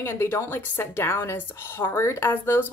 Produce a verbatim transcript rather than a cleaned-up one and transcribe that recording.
And they don't like set down as hard as those.